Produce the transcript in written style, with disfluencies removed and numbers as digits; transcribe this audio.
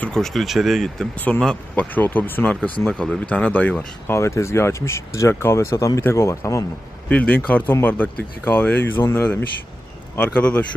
Koştur içeriye gittim. Sonra bak şu otobüsün arkasında kalıyor. Bir tane dayı var. Kahve tezgahı açmış. Sıcak kahve satan bir tek o var, tamam mı? Bildiğin karton bardaktaki kahveye 110 lira demiş. Arkada da şu.